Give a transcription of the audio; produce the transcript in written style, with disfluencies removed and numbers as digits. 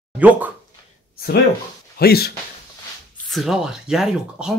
Yok. Sıra yok. Hayır. Sıra var. Yer yok. Al.